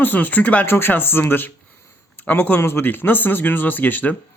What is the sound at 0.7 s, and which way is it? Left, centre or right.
Speech, left.